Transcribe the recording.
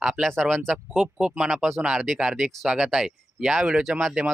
आपल्या सर्वांचं खूप खूप मनापासून हार्दिक हार्दिक स्वागत आहे. या व्हिडिओच्या माध्यमातून.